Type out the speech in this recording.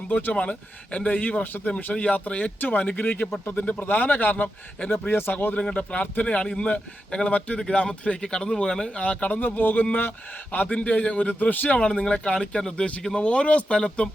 സന്തോഷമാണ്. എന്റെ ഈ വർഷത്തെ മിഷൻ യാത്ര ഏറ്റവും അനുഗ്രഹിക്കപ്പെട്ടതിന്റെ പ്രധാന കാരണം എന്റെ പ്രിയ സഹോദരങ്ങളുടെ പ്രാർത്ഥനയാണ്. ഇന്ന് ഞങ്ങൾ മറ്റൊരു ഗ്രാമത്തിലേക്ക് കടന്നു പോവുകയാണ്. ആ കടന്നു പോകുന്ന അതിന്റെ ഒരു ദൃശ്യമാണ് നിങ്ങളെ കാണിക്കാൻ ഉദ്ദേശിക്കുന്നത്. ഓരോ സ്ഥലത്തും.